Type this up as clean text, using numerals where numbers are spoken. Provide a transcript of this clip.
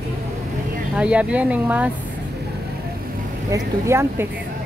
Allá vienen más estudiantes.